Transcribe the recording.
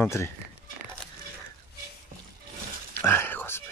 Смотри. Ай, господи.